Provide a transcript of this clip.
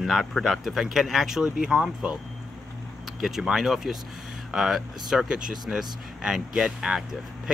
Not productive and can actually be harmful. Get your mind off your circuitousness and get active.